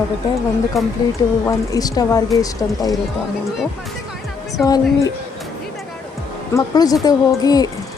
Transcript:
ಆಗುತ್ತೆ. ಒಂದು ಕಂಪ್ಲೀಟ್ ಒಂದು ಇಷ್ಟು ಅವರ್ಗೆ ಇಷ್ಟಂತ ಇರುತ್ತೆ ಅಮೌಂಟು. ಸೊ ಅಲ್ಲಿ ಮಕ್ಕಳ ಜೊತೆ ಹೋಗಿ.